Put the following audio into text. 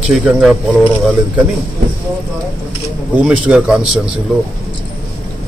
ప్రత్యేకంగా పోలవరం రాలేదు, కానీ హోమ్ మినిస్టర్ గారి కాన్స్టిట్యున్సీలో.